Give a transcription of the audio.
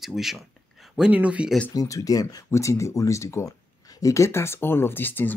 Situation when you no fit explain to them wetin dey always dey go on. E get as all of these things.